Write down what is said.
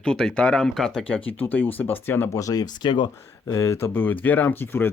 Tutaj ta ramka, tak jak i tutaj u Sebastiana Błażejewskiego, to były dwie ramki, które